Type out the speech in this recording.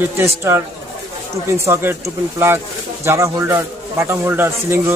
Tester, 2 pin socket, 2 pin plug, Zara holder, button holder, ceiling.